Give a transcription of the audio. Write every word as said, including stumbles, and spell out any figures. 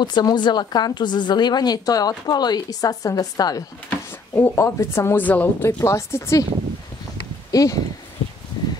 Sam uzela kantu za zalivanje i to je otpalo i, i sad sam ga stavila. U, opet sam uzela u toj plastici i